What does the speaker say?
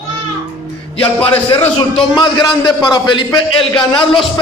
Y al parecer resultó más grande para Felipe el ganar los